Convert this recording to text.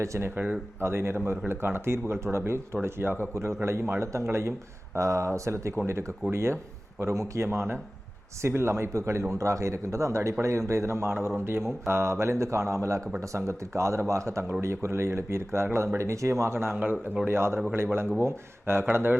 பிரச்சனைகள், அதே நேரம் அவர்களுக்கான தீர்வுகள் தொடர்பில் தொடர்ச்சியாக குரல்களையும் அழுத்தங்களையும் செலுத்தி கொண்டிருக்கக்கூடிய ஒரு முக்கியமான சிவில் அமைப்புகளில் ஒன்றாக இருக்கின்றது. அந்த அடிப்படையில் இன்றைய தினம் மாணவர் ஒன்றியமும் வலிந்து காணாமலாக்கப்பட்ட சங்கத்திற்கு ஆதரவாக தங்களுடைய குரலை எழுப்பியிருக்கிறார்கள். அதன்படி நிச்சயமாக நாங்கள் எங்களுடைய ஆதரவுகளை வழங்குவோம். கடந்த